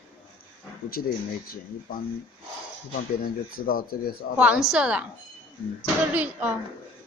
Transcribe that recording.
我记得也没剪，一般别人就知道这个是黄色的。嗯。这个绿哦。